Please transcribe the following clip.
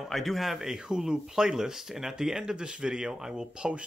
I do have a Hulu playlist, and at the end of this video, I will post